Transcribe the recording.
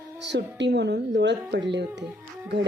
सुट्टी म्हणून लोळत पडले होते.